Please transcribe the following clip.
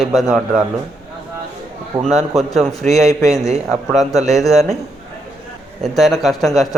ఇబ్బంది పడ్డారు వాళ్ళు. ఇప్పుడు కొంచెం ఫ్రీ అయిపోయింది, అప్పుడు అంత లేదు. కానీ ఎంతైనా కష్టం కష్టం.